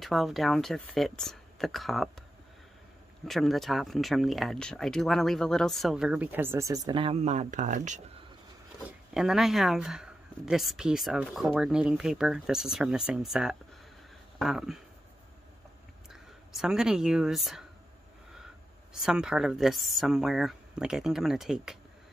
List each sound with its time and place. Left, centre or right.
0.0 s speech: centre
3.3 s speech: centre; by 8.0 s right
8.8 s speech: centre
16.1 s speech: centre
19.0 s speech: centre